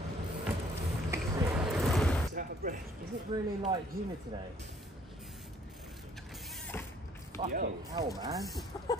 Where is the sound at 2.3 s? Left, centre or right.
Right.